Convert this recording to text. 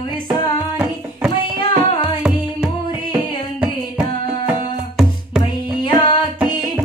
सानी मैया आई मोरे अंगना। मैया की।